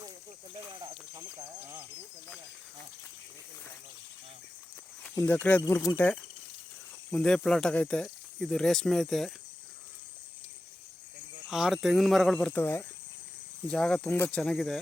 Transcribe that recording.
1 ಎಕರೆ 13 ಗುಂಟೆ ಒಂದೇ ಪ್ಲಾಟ್ ಆಗೈತೆ. ಇದು ರೇಷ್ಮೆ ಐತೆ. ಆರು ತೆಂಗಿನ ಮರಗಳು ಬರ್ತವೆ. ಜಾಗ ತುಂಬ ಚೆನ್ನಾಗಿದೆ.